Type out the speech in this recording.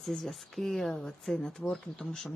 Ці зв'язки, цей нетворкінг, тому що.